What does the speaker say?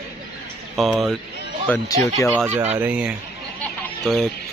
और पंछियों की आवाज़ें आ रही हैं। तो एक।